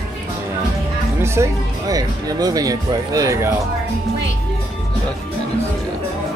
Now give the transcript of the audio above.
Yeah. Let me see. Wait, you're moving it quick. There you go. Wait. So I can kind of see it.